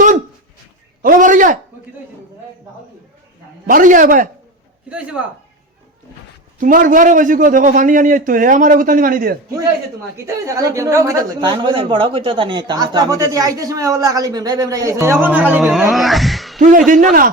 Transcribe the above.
ও বাড়ি যায়, বাড়ি যায় ভাই। কিতা হইছে বা? তোমার বুয়ারে কইছি গো, দেখো পানি আনি আইতো, হে আমার গুতানি পানি দিয়ে। কিতা হইছে তোমার? কিতা হইছে? খালি বেমরাও কিতা লাগে? তাইন কইছেন বড় কইতো তানি আইতাম। আস্তা পথে দিয়ে আইতে সময় হলা খালি বেমরাই বেমরাই আইছে, এখন খালি বেমরাই। তুই যাইতেন না না।